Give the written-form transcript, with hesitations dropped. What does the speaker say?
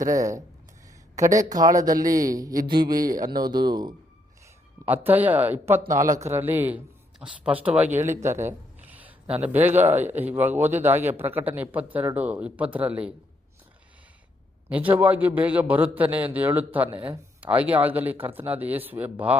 ಕಡೆ ಕಾಲದಲ್ಲಿ ಇದ್ದೀವಿ ಅನ್ನೋದು ಮತ್ತಾಯ 24ರಲ್ಲಿ ಸ್ಪಷ್ಟವಾಗಿ ಹೇಳಿದ್ದಾರೆ. ನಾನು ಬೇಗ ಇವಾಗ ಓದಿದ ಹಾಗೆ ಪ್ರಕಟಣೆ 22:20ರಲ್ಲಿ ನಿಜವಾಗಿ ಬೇಗ ಬರುತ್ತೇನೆ ಎಂದು ಹೇಳುತ್ತಾನೆ. ಹಾಗೆ ಆಗಲಿ, ಕರ್ತನಾದ ಯೇಸುವೆ ಬಾ.